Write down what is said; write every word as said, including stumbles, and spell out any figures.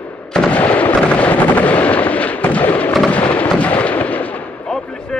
Όπλισε.